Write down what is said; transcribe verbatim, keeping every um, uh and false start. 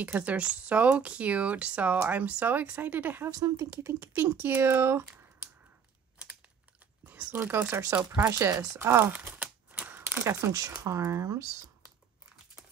Because they're so cute. So I'm so excited to have some. Thank you, thank you, thank you. These little ghosts are so precious. Oh, I got some charms.